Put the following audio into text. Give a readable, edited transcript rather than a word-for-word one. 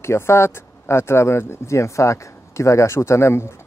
Ki a fát, általában az ilyen fák kivágása után nem